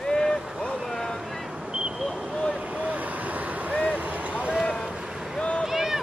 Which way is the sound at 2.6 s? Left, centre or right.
Right.